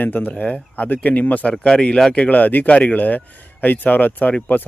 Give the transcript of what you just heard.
ಅಂತಂದರೆ ಅದಕ್ಕೆ ನಿಮ್ಮ ಸರ್ಕಾರಿ ಇಲಾಖೆಗಳ ಅಧಿಕಾರಿಗಳೇ 5,000, 10,000, 20,000.